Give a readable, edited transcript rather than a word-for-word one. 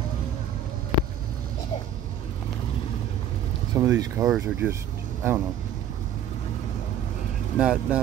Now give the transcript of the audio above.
Some of these cars are just, I don't know, not